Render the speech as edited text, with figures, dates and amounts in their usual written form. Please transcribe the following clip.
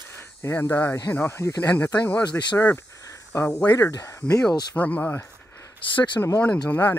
And, you know, you can, and the thing was, they served waitered meals from 6 in the morning until 9.